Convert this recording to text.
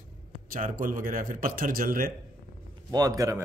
Charcoal वगैरह या फिर पत्थर जल रहे, बहुत गर्म है।